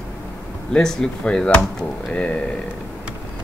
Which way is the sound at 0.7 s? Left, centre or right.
Centre.